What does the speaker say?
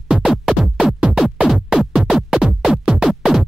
(no speech)